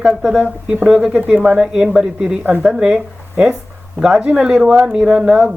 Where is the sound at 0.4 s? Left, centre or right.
Centre.